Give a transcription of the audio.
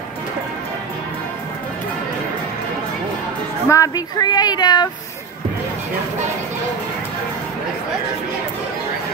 Come on, be creative.